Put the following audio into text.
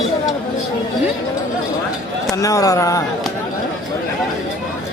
తన్నేవరారా?